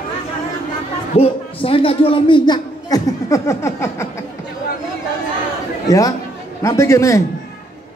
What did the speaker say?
Bu, saya nggak jualan minyak. Ya, nanti gini.